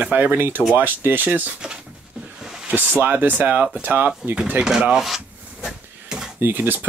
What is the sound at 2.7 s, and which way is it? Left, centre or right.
Speech, right.